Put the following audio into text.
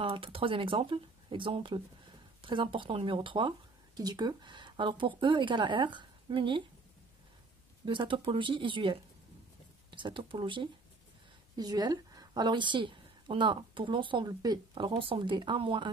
Troisième exemple, exemple très important numéro 3, qui dit que, alors pour E égale à R, muni de sa topologie usuelle. De sa topologie usuelle. Alors ici, on a pour l'ensemble B, alors l'ensemble des 1 moins 1.